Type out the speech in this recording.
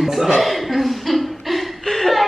What's up?